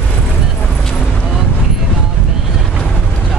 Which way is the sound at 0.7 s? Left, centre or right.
Centre.